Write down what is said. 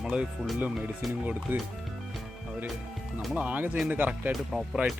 നമ്മൾ ഫുള്ള് മെഡിസിനും കൊടുത്ത് അവർ നമ്മളാകെ ചെയ്യുന്നത് കറക്റ്റായിട്ട് പ്രോപ്പറായിട്ട്.